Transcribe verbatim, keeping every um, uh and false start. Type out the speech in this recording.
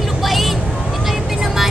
Lupain. Ito yung pinamana.